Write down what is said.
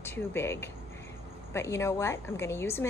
Too big. But you know what? I'm gonna use them.